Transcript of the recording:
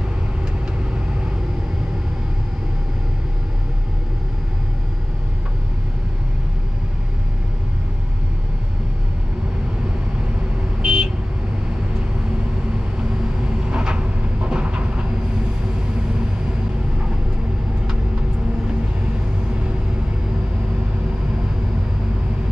(no speech)